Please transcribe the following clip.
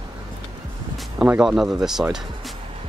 And I got another this side.